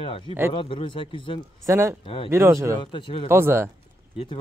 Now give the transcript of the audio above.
Shu boradi 1800 dan. Sana beraverishadi. Toza. Yetib.